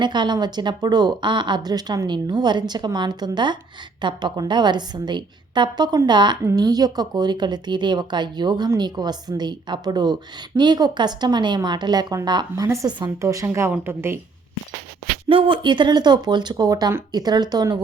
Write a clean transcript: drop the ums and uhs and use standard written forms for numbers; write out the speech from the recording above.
కాలం వచ్చినప్పుడు ఆ అదృష్టం నిన్ను వరించక మానుతుందా? తప్పకుండా వరిస్తుంది. తప్పకుండా నీ యొక్క కోరికలు తీరే ఒక యోగం నీకు వస్తుంది. అప్పుడు నీకు కష్టం అనే మాట లేకుండా మనసు సంతోషంగా ఉంటుంది. నువ్వు ఇతరులతో పోల్చుకోవటం, ఇతరులతో నువ్వు